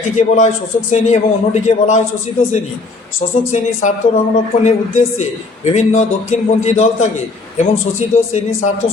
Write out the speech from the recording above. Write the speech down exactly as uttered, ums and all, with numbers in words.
একটিকে বলা হয় শোষক শ্রেণী এবং অন্যটিকে বলা হয় শোষিত শ্রেণী। শোষক শ্রেণীর স্বার্থ সংরক্ষণের উদ্দেশ্যে বিভিন্ন দক্ষিণপন্থী দল থাকে এবং শোষিত শ্রেণীর স্বার্থ।